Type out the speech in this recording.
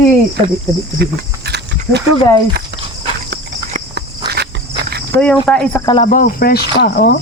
Tabi, tabi, tabi. Ito guys. Ito yung tae sa kalabaw, fresh pa, oh.